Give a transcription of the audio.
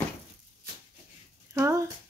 Huh?